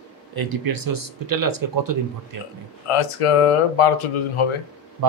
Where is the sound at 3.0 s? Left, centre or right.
Left.